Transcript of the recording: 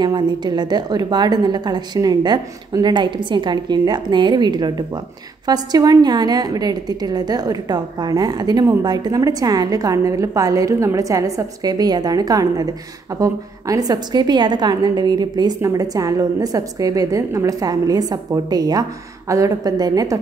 ഞാൻ വന്നിട്ടുള്ളത്. ഒരുപാട് നല്ല കളക്ഷൻ ഉണ്ട്. ഒന്ന് രണ്ട് ഐറ്റംസ് ഞാൻ കാണിക്കുന്നുണ്ട്. അപ്പോൾ നേരെ വീഡിയോയിലോട്ട് പോവാം. ഫസ്റ്റ് വൺ ഞാൻ ഇവിടെ എടുത്തിട്ടുള്ളത് ഒരു ടോപ്പാണ്. അതിന് മുമ്പായിട്ട് നമ്മുടെ ചാനൽ കാണുന്നവരിൽ പലരും നമ്മുടെ ചാനൽ സബ്സ്ക്രൈബ് ചെയ്യാതാണ് കാണുന്നത്. അപ്പം അങ്ങനെ സബ്സ്ക്രൈബ് ചെയ്യാതെ കാണുന്നുണ്ടെങ്കിൽ പ്ലീസ് നമ്മുടെ ചാനൽ ഒന്ന് സബ്സ്ക്രൈബ് ചെയ്ത് നമ്മുടെ ഫാമിലിയെ സപ്പോർട്ട് ചെയ്യുക. അതോടൊപ്പം തന്നെ